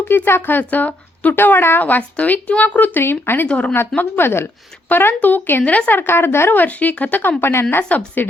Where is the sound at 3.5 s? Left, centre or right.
Left.